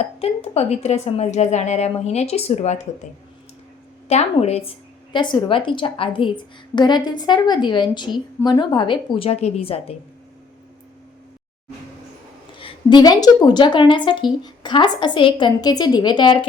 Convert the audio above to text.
अत्यंत पवित्र समजल्या जाणाऱ्या महिन्याची सुरुवात होते. त्यामुळेच त्या सुरुवातीच्या आधीच घरातील सर्व दिव्यांची मनोभावे पूजा केली जाते. दिव्यांची पूजा करण्यासाठी खास असे कणकेचे दिवे तयार.